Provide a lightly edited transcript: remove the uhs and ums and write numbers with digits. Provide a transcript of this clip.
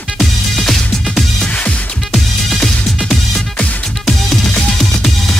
(no speech)